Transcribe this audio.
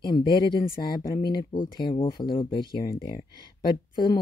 embedded inside, but I mean, it will tear off a little bit here and there. But for the